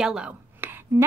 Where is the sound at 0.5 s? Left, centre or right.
Right.